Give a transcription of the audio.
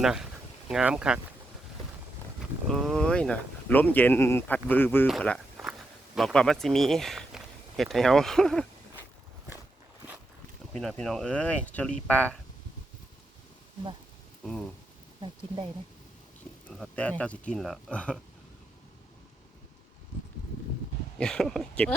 นะงามคัก เอ้ยนะลมเย็นพัดวือวือพอละ บอกว่ามันสิมี เห็ดให้เฮา พี่น้องพี่น้องเอ้ยเชอรี่ปลา บ่ อืม เรากินได้นะ แล้วแต่เจ้าสิกินเหรอ เก็บ